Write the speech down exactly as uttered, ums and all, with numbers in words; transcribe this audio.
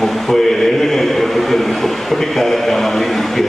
ముప్పై ఐదేళ్లుగా ఈ ప్రభుత్వం గొప్పటి కార్యక్రమాన్ని.